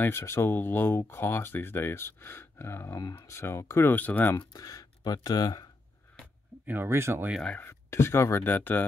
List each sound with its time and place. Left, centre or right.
0.0 s speech: left
3.9 s speech: left
4.4 s speech: left
6.6 s speech: right
7.6 s speech: left